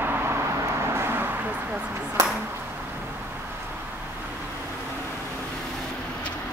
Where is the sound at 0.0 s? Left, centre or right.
Right.